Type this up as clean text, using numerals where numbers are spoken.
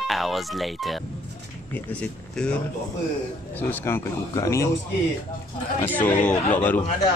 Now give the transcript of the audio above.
Hours later. Okay, dah settle. So sekarang aku nak buka ni, masuk blok baru.